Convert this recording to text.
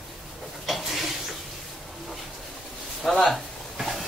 Vai lá.